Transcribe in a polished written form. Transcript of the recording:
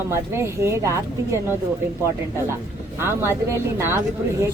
ಮದ್ವೆ ಹೇಗ್ ಆಗ್ತೀವಿ ಅನ್ನೋದು ಇಂಪಾರ್ಟೆಂಟ್ ಅಲ್ಲ, ಆ ಮದ್ವೆಯಲ್ಲಿ ನಾವಿಬ್ರು ಹೇಗ್.